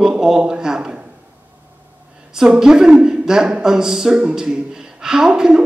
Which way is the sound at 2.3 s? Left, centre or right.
Centre.